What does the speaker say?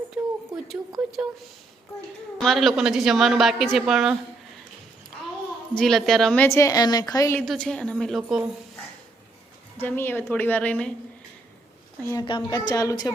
કુચુ કુચુ કુચુ. મારે લોકોને હજી જમવાનું બાકી છે, પણ જીલ અત્યારે રમે છે, એને ખાઈ લીધું છે અને અમે લોકો જમીએ હવે થોડી વાર રહીને. અહીંયા કામકાજ ચાલુ છે.